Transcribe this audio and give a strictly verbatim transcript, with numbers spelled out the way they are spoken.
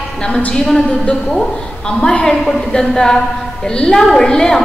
ನಮ್ಮ ಜೀವನದುದ್ದಕ್ಕೂ ಅಮ್ಮ ಹೇಳ್ಕೊಟ್ಟಿದ್ದಂಥ ಎಲ್ಲ ಒಳ್ಳೆಯ.